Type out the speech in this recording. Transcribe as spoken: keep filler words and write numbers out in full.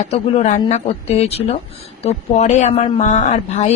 এতগুলো রান্না করতে হয়েছিল। তো পরে আমার মা আর ভাই।